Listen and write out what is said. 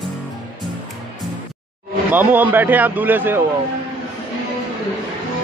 मामू हम बैठे हैं, आप दूल्हे से हो आओ।